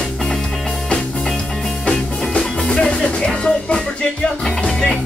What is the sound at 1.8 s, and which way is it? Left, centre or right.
Music, centre.